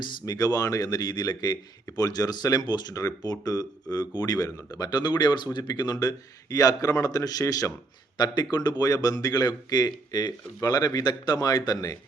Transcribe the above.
മികവാണ് എന്ന രീതിയിലൊക്കെ ഇപ്പോൾ ജെറുസലേം പോസ്റ്റിന്റെ റിപ്പോർട്ട് കൂടി വരുന്നുണ്ട്. മറ്റൊന്നുകൂടി അവർ സൂചിപ്പിക്കുന്നുണ്ട്, ഈ ആക്രമണത്തിന് ശേഷം തട്ടിക്കൊണ്ടുപോയ ബന്ദികളെയൊക്കെ വളരെ വിദഗ്ധമായി തന്നെ